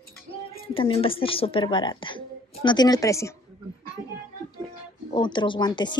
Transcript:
También va a estar súper barata. No tiene el precio. Otros guantecitos.